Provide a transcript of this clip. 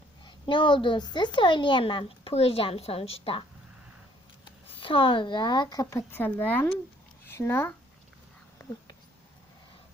Ne olduğunu size söyleyemem. Projem sonuçta. Sonra kapatalım. Şunu.